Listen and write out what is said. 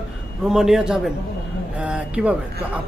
Romania যাবেন কিভাবে? তো।